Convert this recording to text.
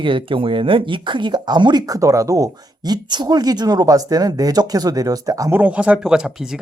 될 경우에는 이 크기가 아무리 크더라도 이 축을 기준으로 봤을 때는 내적해서 내렸을 때 아무런 화살표가 잡히지가